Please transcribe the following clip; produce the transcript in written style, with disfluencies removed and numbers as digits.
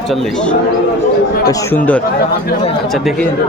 40। বেশ সুন্দর। আচ্ছা, দেখি।